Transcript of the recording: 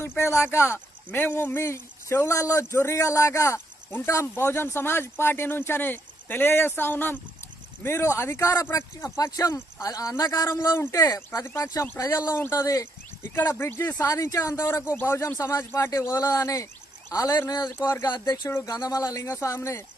నిలిపేదాకా మేము మీ చెవులలో జొర్రిగలాగా ఉంటాం బహుజన్ సమాజ్ పార్టీ నుంచి అని తెలియజేస్తా ఉన్నాం. మీరు అధికార పక్షం అంధకారంలో ఉంటే ప్రతిపక్షం ప్రజల్లో ఉంటుంది. ఇక్కడ బ్రిడ్జి సాధించేంత వరకు బహుజన్ సమాజ్ పార్టీ వదలదని ఆలేరు నియోజకవర్గ అధ్యక్షుడు గంధమల్ల లింగస్వామిని.